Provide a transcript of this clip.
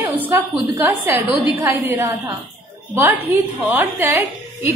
उसका खुद का शैडो दिखाई दे रहा था। But he thought that it